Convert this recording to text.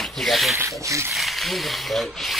Right.